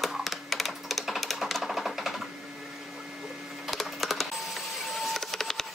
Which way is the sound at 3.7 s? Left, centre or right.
Centre.